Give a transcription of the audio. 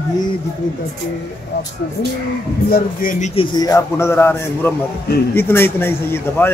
ये जितने तक आपको वो पिलर जो है नीचे से आपको नजर आ रहे हैं मुरम्मत, इतना इतना ही सही है दबाया।